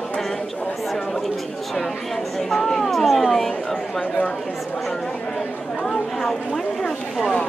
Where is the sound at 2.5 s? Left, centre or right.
Centre.